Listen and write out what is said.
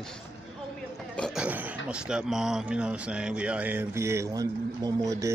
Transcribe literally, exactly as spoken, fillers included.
My stepmom, you know what I'm saying? We out here in V A one, one more day.